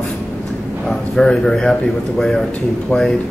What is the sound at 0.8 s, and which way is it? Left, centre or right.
Speech, centre.